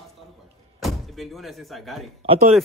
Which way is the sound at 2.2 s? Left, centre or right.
Centre.